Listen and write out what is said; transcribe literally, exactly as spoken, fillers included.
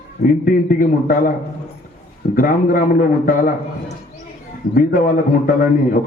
ఇంటి ఇంటికి ముట్టాలా, గ్రామ గ్రామంలో ముట్టాలా, బీద వాళ్ళకు ముట్టాలని ఒక.